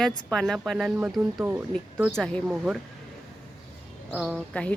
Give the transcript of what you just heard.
पानापानांमधून तो निघतोच आहे मोहर. काही.